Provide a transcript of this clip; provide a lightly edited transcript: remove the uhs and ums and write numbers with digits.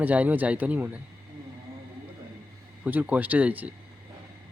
যায়নি, ও যাইতো নি মনে হয়, প্রচুর কষ্টে যাইছে।